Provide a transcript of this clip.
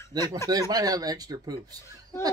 They might have extra poops.